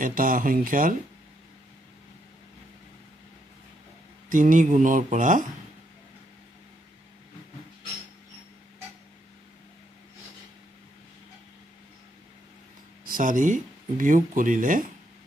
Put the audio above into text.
এটা সংখ্যাৰ 3 গুণৰ পৰা 4 বিয়োগ কৰিলে।